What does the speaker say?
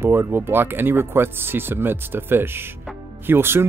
Board will block any requests he submits to fish. He will soon